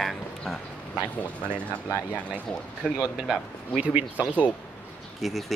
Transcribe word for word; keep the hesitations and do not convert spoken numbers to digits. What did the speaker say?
าง อ่ะ ลายโหดมาเลยนะครับ ลายยางลายโหด เครื่องยนต์เป็นแบบ V-twin สองสูบ กี่ซีซี?